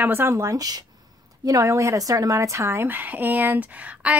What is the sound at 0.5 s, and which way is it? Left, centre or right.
Speech, right.